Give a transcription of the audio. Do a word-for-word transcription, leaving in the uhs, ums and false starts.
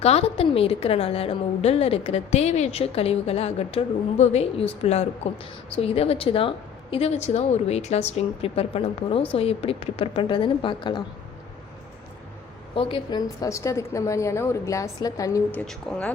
காரத்தன்மை இருக்கிறனால நம்ம உடலில் இருக்கிற தேவையற்ற கழிவுகளை அகற்ற ரொம்பவே யூஸ்ஃபுல்லாக இருக்கும். ஸோ இதை வச்சு தான் இதை வச்சு தான் ஒரு weight loss drink prepare பண்ண போகிறோம். ஸோ எப்படி ப்ரிப்பேர் பண்ணுறதுன்னு பார்க்கலாம். Okay friends, first அதுக்கு இந்த மாதிரியான ஒரு கிளாஸில் தண்ணி ஊற்றி வச்சுக்கோங்க.